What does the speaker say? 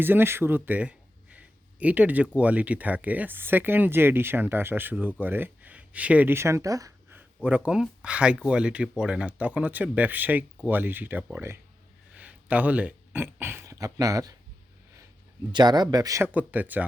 সিজনের শুরুতে এটার যে কোয়ালিটি থাকে, সেকেন্ড যে এডিশানটা আসা শুরু করে সে এডিশানটা ওরকম হাই কোয়ালিটি পড়ে না, তখন হচ্ছে ব্যবসায়িক কোয়ালিটিটা পড়ে। তাহলে আপনার যারা ব্যবসা করতে চান।